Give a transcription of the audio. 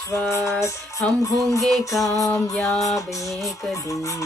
विश्वास, हम होंगे कामयाब एक दिन।